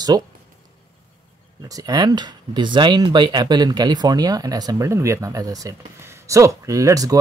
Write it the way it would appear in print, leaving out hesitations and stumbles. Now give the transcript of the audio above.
So let's see, and designed by Apple in California and assembled in Vietnam, as I said. So let's go.